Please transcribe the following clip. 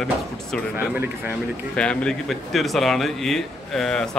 Arabic foods ഇവിടെ ഉണ്ട്. ഫാമിലിക്ക് പറ്റിയൊരു സ്ഥലമാണ് ഈ.